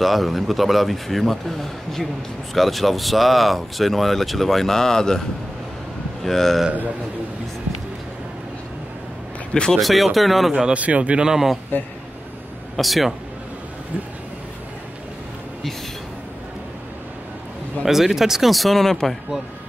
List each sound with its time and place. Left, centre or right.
0.0 s speech: centre
6.2 s speech: centre
9.5 s speech: centre
9.8 s speech: centre
10.7 s speech: right
11.1 s a man's voice: centre
12.7 s speech: centre
17.8 s speech: centre